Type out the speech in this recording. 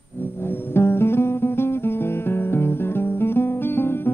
(no speech)